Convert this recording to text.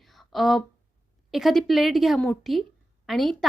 एखादी प्लेट घ्या मोठी आणि.